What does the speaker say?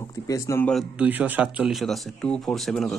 শক্তি, page number 247ত আছে, 247ত।